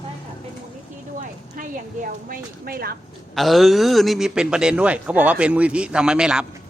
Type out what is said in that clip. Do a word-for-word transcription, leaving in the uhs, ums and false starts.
ใช่ค่ะเป็นมูลนิธิด้วย ให้อย่างเดียวไม่ไม่รับ เออ นี่มีเป็นประเด็นด้วย เขาบอกว่าเป็นมูลนิธิทำไมไม่รับ